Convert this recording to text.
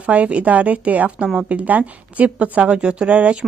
Mustafayev idarə etdiyi avtomobildən cib bıçağı götürərək.